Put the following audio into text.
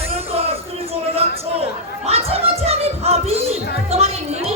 তো আজ তুমি চলে যাচ্ছ। মাঝে মাঝে আমি ভাবি তোমার এই।